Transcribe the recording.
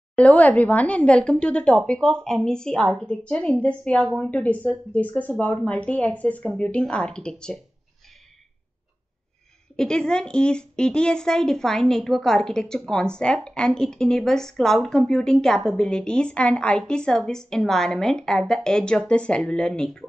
Hello everyone and welcome to the topic of MEC architecture. In this we are going to discuss about multi-access computing architecture. It is an ETSI defined network architecture concept and it enables cloud computing capabilities and IT service environment at the edge of the cellular network.